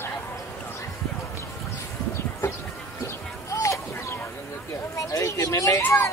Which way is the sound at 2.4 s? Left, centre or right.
Left.